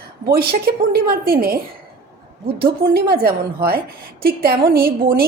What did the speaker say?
বৈশাখী পূর্ণিমার দিনে বুদ্ধ পূর্ণিমা যেমন হয়, ঠিক তেমনই।